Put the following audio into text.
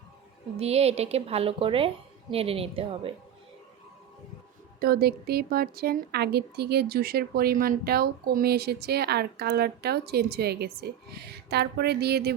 দিয়ে এটাকে ভালো করে নেড়ে নিতে হবে। তো দেখতেই পাচ্ছেন আগের থেকে জুসের পরিমাণটাও কমে এসেছে আর কালারটাও চেঞ্জ হয়ে গেছে। তারপরে দিয়ে দেব।